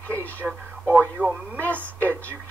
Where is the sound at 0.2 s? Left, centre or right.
Left.